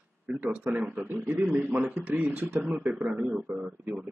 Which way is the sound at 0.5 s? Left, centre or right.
Centre.